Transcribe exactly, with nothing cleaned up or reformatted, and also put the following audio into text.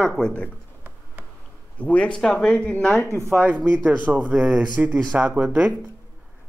Aqueduct. We excavated ninety-five meters of the city's aqueduct.